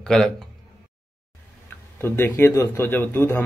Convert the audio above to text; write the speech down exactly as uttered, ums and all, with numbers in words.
कड़क। तो देखिए दोस्तों, जब दूध हम।